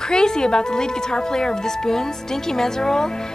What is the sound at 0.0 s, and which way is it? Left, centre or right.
A woman's voice, centre.